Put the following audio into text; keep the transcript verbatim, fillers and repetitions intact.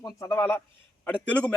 చదవాలా అంటే తెలుగు.